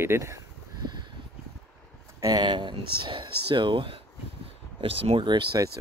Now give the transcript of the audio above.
And so there's some more grave sites